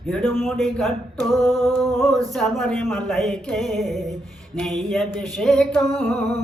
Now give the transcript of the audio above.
ఇడుముడి గట్టు శబరిమలైకే నెయ్యభిషేకం.